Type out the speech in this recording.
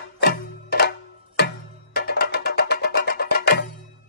(no speech)